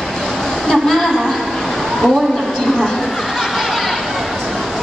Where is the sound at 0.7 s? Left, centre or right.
Centre.